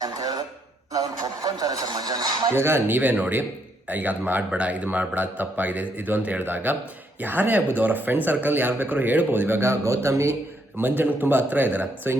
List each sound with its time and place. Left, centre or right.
0.0 s a sound: right
2.6 s speech: right
10.8 s speech: right